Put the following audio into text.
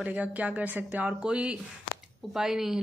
पड़ेगा, क्या कर सकते हैं, और कोई उपाय नहीं है।